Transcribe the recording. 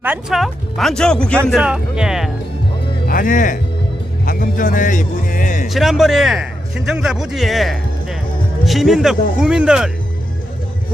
많죠? 많죠, 국회의원들. 많죠? 예. 아니, 방금 전에 이분이 지난번에 신청사 부지에 네. 시민들, 국민들.